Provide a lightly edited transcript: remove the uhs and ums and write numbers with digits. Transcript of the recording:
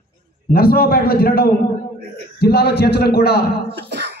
నరసరావుపేటలో జరగడం, జిల్లాలో చేర్చడం కూడా.